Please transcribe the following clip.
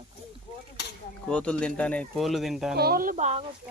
కోతులు తింటానే, కోళ్ళు తింటానే. కోళ్ళు బాగా.